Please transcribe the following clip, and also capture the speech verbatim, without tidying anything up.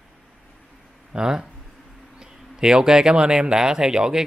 Đó. Thì ok, cảm ơn em đã theo dõi cái.